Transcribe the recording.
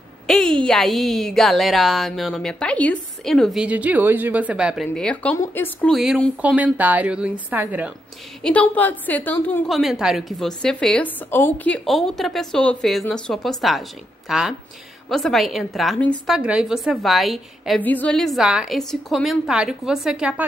E aí, galera, meu nome é Thaís e no vídeo de hoje você vai aprender como excluir um comentário do Instagram. Então pode ser tanto um comentário que você fez ou que outra pessoa fez na sua postagem, tá? Você vai entrar no Instagram e você vai visualizar esse comentário que você quer apagar.